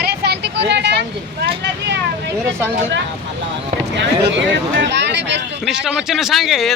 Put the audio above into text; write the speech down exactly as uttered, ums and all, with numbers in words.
వేరే సాంగ్. నీ ఇష్టం వచ్చిన సాంగ్.